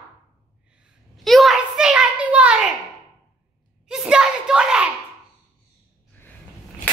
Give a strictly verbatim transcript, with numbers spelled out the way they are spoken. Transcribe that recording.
You are sitting on the water! It's not the toilet!